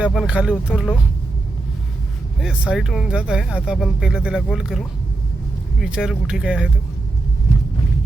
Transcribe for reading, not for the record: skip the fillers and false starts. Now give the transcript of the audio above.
आपण खाली उतरलो, म्हणजे साईटहून जात आहे. आता आपण पहिलं त्याला कॉल करू, विचारू कुठे काय आहे तो.